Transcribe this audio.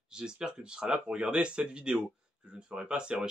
J'espère que tu seras là pour regarder cette vidéo, que je ne ferai pas ces recherches.